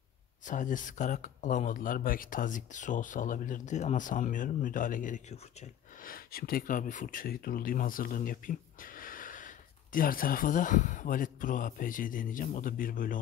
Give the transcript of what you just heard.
Sadece sıkarak alamadılar. Belki tazyikli su olsa alabilirdi ama sanmıyorum. Müdahale gerekiyor fırçayla. Şimdi tekrar bir fırçayı durulayım, hazırlığını yapayım. Diğer tarafa da Valet Pro APC deneyeceğim. O da 1/10.